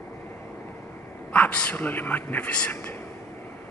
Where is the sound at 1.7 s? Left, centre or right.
Left.